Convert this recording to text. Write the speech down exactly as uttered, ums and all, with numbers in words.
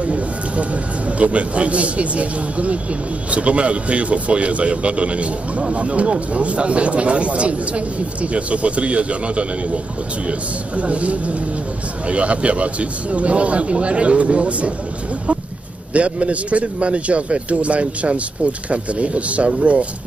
Government pays. Government pays, yes, government pay. So government has been paying you for four years and you have not done any work. No, twenty fifteen, twenty fifteen. Yeah, so for three years you have not done any work, for two years. We have not done any work. Are you happy about it? No, we're not happy. We're ready to work, sir. The administrative manager of Edo Line Transport Company, Osaro.